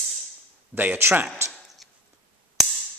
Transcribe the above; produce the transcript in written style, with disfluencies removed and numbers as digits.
They attract.